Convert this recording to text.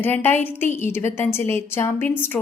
2025-ലെ champions.